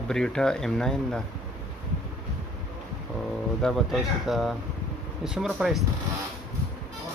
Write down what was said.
بریټا M9 ده او دا به تاسو ته څومره price ده؟